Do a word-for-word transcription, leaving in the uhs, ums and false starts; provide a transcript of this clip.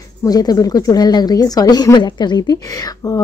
मुझे तो बिल्कुल चुड़ैल लग रही है, सॉरी मजाक कर रही थी। और।